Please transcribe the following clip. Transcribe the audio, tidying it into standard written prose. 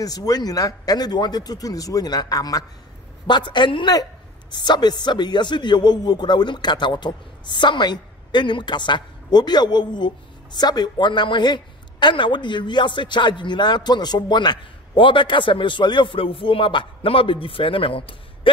Wɔn nyina ɛne deɛ wɔde toto ne so nyinaa ama. But ɛnɛ sɛbe sɛbe yɛse deɛ wawuo koraa wɔnim kata wɔtɔ saman ɛnim kasa. Obi a wawuo sɛbe ɔnam he ɛna wode ewiase charge nyinaa to ne so bɔ na wɔbɛka sɛ mesɔre afiri awufuo mu aba na mabɛdi fɛ ne me ho.